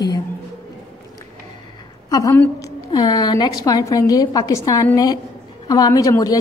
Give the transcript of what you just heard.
है। अब हम नेक्स्ट पॉइंट पढ़ेंगे। पाकिस्तान ने अवामी जमहूरिया।